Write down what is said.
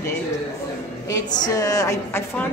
It's I found.